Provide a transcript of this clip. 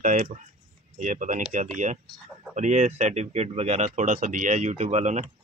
Type, ये पता नहीं क्या दिया है। और ये सर्टिफिकेट वगैरह थोड़ा सा दिया है यूट्यूब वालों ने।